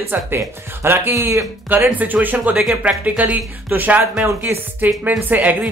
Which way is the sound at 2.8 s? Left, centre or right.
Right.